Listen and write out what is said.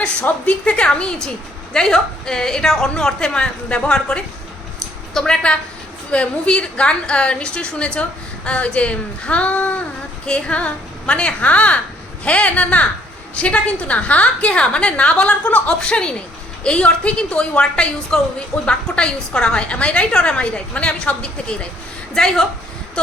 সব দিক থেকে আমিই ঠিক। যাই হোক, এটা অন্য অর্থে ব্যবহার করে। তোমরা একটা মুভির গান নিশ্চয়ই শুনেছ, ওই যে হ্যাঁ কে হ্যাঁ, মানে হ্যাঁ হ্যাঁ না না, সেটা কিন্তু না, হ্যাঁ কে হ্যাঁ মানে না বলার কোনো অপশানই নেই। এই অর্থেই কিন্তু ওই ওয়ার্ডটা ইউজ করা, ওই বাক্যটা ইউজ করা হয়। Am I right or am I right, মানে আমি সব দিক থেকেই রাইট। যাই হোক, তো।